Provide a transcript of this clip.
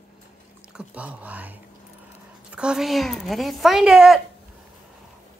Good boy. Let's go over here. Ready? Find it.